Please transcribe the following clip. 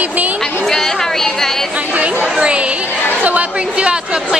Evening. I'm good. How are you guys? I'm doing great. So what brings you out to a play?